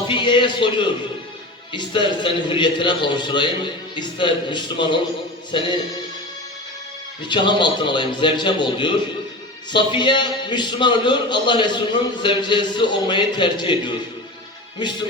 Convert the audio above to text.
Safiye'ye soruyor. İster seni hürriyetine kavuşturayım, ister Müslüman ol, seni nikahım altına alayım, zevcem ol diyor. Safiye Müslüman oluyor, Allah Resulü'nün zevcesi olmayı tercih ediyor. Müslüman.